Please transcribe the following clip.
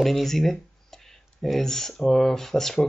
In easy way. Is our first.